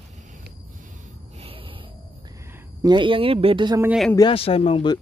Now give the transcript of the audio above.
Nyai yang ini beda sama nyai yang biasa emang.